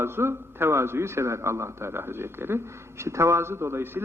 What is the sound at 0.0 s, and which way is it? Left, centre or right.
A man's voice, right.